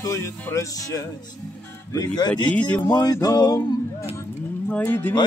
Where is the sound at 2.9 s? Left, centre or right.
Left.